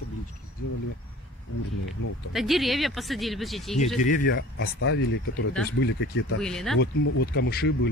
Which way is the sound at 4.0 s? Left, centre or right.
Left.